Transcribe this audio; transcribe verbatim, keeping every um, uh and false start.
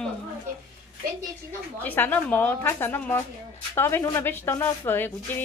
Chị sáng nó mò, thái sáng nó mò. Tao bên nó là bên tao nó phở cũng chỉ.